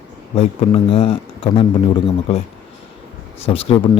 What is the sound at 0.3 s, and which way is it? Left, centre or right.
Speech, left.